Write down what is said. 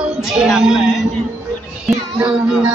नाही, आपलं आहे.